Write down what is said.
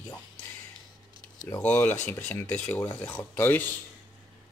Luego las impresionantes figuras de Hot Toys.